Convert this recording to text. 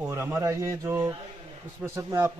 और हमारा ये जो इसमें सब में आपको।